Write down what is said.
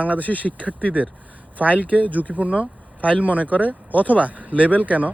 বাংলাদেশি শিক্ষার্থীদের ফাইলকে ঝুঁকিপূর্ণ ফাইল মনে করে, অথবা লেভেল কেন?